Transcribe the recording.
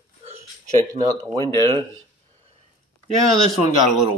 Checking out the windows. Yeah, this one got a little